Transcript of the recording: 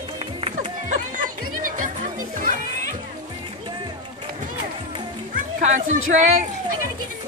Concentrate.